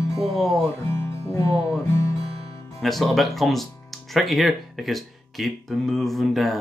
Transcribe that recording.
Water, water. And this little bit comes tricky here because keep it moving down.